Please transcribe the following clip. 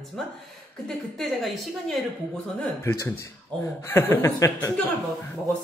지만 근데 그때 제가 이 시그니엘을 보고서는 별천지. 너무 충격을 먹었어요.